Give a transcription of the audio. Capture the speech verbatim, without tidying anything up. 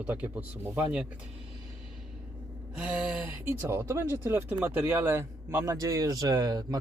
Takie podsumowanie. Eee, I co? To będzie tyle w tym materiale. Mam nadzieję, że